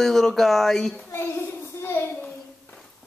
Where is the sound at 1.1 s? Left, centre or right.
Left.